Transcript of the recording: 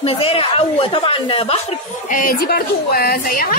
مزارع أو طبعا بحر. دي برضو زيها.